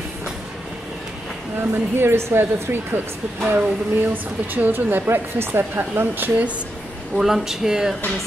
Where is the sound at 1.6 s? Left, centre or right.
Right.